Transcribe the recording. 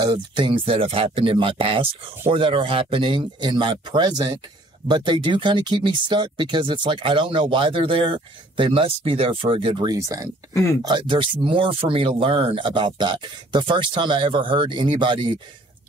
of things that have happened in my past or that are happening in my present, but they do kind of keep me stuck because it's like, I don't know why they're there. They must be there for a good reason. There's more for me to learn about that. The first time I ever heard anybody